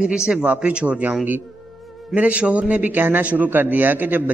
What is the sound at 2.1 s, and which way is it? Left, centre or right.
A man's voice, right.